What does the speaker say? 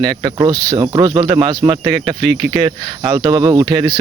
একটা ক্রস বলতে মাঝ মাঠ থেকে একটা ফ্রি কিকে আলতোভাবে উঠিয়ে দিছিল।